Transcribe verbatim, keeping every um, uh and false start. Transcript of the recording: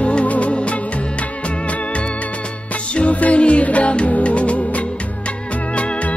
Souvenir d'amour.